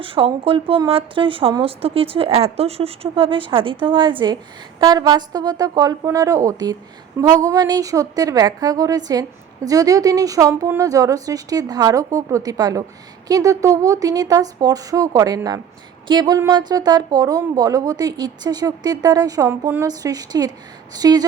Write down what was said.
সংকল্প মাত্রই সমস্ত কিছু এত সুষ্ঠুভাবে সাধিত হয় যে তার বাস্তবতা কল্পনারও অতীত। ভগবান এই সত্যের ব্যাখ্যা করেছেন, যদিও তিনি সম্পূর্ণ জড়সৃষ্টির ধারক ও প্রতিপালক, কিন্তু তবুও তিনি তা স্পর্শও করেন না। কেবলমাত্র তার পরম বলবতী ইচ্ছা শক্তির দ্বারা সম্পূর্ণ সৃষ্টির সৃজন।